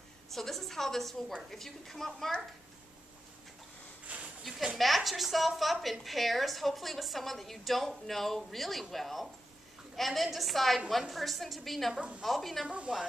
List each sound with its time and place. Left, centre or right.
0.3 s a woman's voice: centre
4.1 s a sound: right
4.7 s a woman's voice: centre
11.9 s a woman's voice: right
12.2 s a woman's voice: centre
12.6 s a woman's voice: right